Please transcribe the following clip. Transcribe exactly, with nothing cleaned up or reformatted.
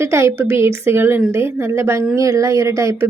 Type ബീഡ്സുകളുണ്ട്. നല്ല ഭംഗിയുള്ള ഈ ഒരു ടൈപ്പ്.